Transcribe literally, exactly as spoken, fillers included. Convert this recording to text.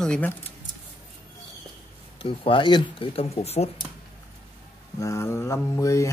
xăng ti mét. Từ khóa yên tới tâm cổ phốt là năm mươi.